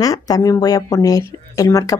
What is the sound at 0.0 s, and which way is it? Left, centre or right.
A woman's voice, centre.